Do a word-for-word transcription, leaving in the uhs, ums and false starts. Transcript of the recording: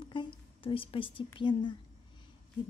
То есть постепенно. И